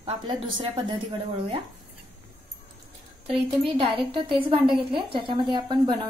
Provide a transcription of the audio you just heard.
आपल्या दुसऱ्या पद्धतीकडे वळूया. तर इथे मी डायरेक्ट तेच भांडं घेतले ज्याच्यामध्ये आपण बनवणार.